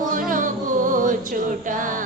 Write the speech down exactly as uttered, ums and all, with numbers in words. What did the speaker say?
గూర్చుట.